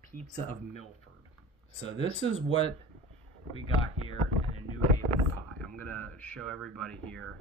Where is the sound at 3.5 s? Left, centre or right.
Centre.